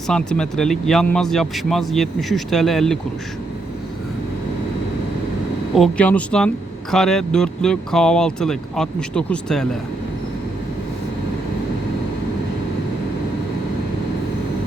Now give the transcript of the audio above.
Santimetrelik yanmaz yapışmaz 73 TL 50 kuruş. Okyanus'tan kare dörtlü kahvaltılık 69 TL.